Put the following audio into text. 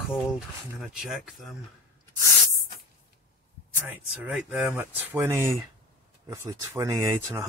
Cold, I'm going to check them. Right, so right there I'm at 20, roughly 28.5